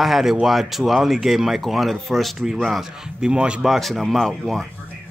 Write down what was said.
I had it wide too. I only gave Michael Hunter the first 3 rounds. B Marsh Boxing, I'm out. 1.